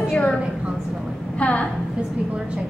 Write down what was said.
Checking it constantly. Huh? Because people are checking.